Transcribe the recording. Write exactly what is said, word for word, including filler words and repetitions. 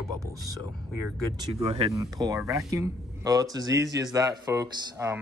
Bubbles. So we are good to go ahead and pull our vacuum. Well, it's as easy as that, folks. Um,